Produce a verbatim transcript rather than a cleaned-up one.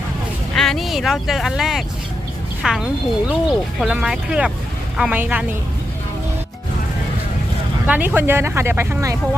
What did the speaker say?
อ่านี่เราเจออันแรก ถังหูลู่ผลไม้เคลือบ เอาไหมร้านนี้ ร้านนี้คนเยอะนะคะ เดี๋ยวไปข้างในเพราะว่า